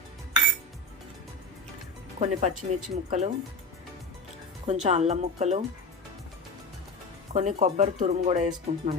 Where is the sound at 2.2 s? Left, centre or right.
Right.